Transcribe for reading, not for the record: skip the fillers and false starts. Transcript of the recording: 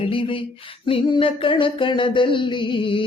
ನಿನ್ನ ಕಣಕಣದಲ್ಲಿ.